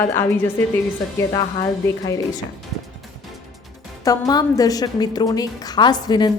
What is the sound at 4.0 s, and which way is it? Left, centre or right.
A woman's voice, centre.